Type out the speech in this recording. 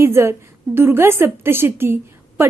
जर दुर्गा सप्तशती.